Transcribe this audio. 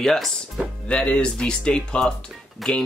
Yes, that is the Stay Puft Game